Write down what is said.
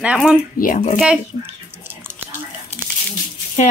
That one? Yeah. Okay. Okay.